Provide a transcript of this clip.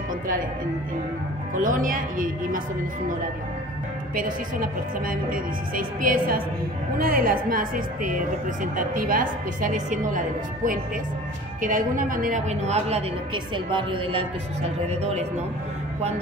Encontrar en Colonia y más o menos un horario. Pero sí son aproximadamente 16 piezas. Una de las más representativas pues sale siendo la de los puentes, que de alguna manera, bueno, habla de lo que es el barrio del Alto y sus alrededores, ¿no? Cuando